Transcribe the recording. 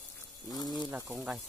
Ib los koob nqaij.